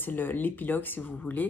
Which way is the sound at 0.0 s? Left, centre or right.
Left.